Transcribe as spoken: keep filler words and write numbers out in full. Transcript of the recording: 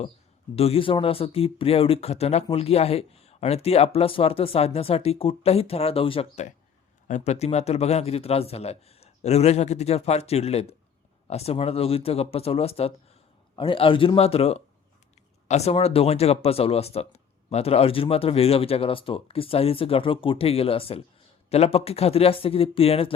दोघी म्हणत असतात की ही प्रिया एवढी खतरनाक मुलगी आहे आणि ती आपला स्वार्थ साधण्यासाठी कुठलाही थरार जाऊ शकते आणि प्रतिमा तर बघा ना किती त्रास झाला आहे, रविराज काकी तिच्यावर फार चिडलेत असं म्हणत दोघींच्या गप्पा चालू असतात. आणि अर्जुन मात्र असं म्हणत दोघांच्या गप्पा चालू असतात. मात्र अर्जुन मात्र वेगळा विचार करत असतो की सायलीचं गाठोडं कुठे गेलं असेल. त्याला पक्की खात्री असते की ते प्रियानेच.